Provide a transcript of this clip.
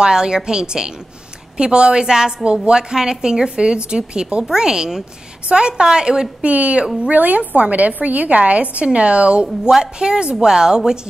While you're painting. People always ask, well, what kind of finger foods do people bring? So I thought it would be really informative for you guys to know what pairs well with